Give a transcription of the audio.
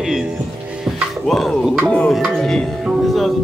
Whoa, hey.